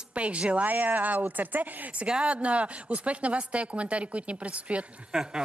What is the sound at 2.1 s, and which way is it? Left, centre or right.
A woman's voice, right.